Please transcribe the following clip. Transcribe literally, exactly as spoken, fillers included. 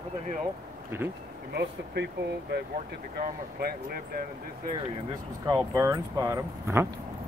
Of the hill. Mm-hmm. And most of the people that worked at the garment plant lived down in this area, and this was called Burns Bottom. Uh-huh.